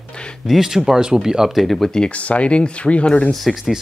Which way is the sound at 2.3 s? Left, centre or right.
Left.